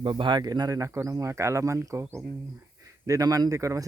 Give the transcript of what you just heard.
Babahagi na rin ako ng mga kaalaman ko kung di ko naman.